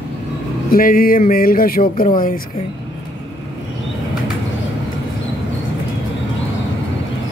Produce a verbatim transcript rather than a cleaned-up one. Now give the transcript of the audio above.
ले जी, ये मेल का शौक करवाएं इसका।